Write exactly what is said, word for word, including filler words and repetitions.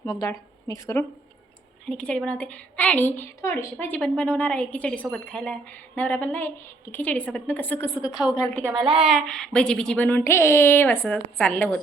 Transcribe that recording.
मूग डाळ मिक्स करून आणि खिचडी बनवते आणि थोडीशी भाजी पण बनवणार आहे खिचडीसोबत खायला. नवरा बनला आहे की खिचडीसोबत नका सुकं सुकं खाऊ घालते का मला, भजी बिजी बनवून ठेव, असं चाललं होतं.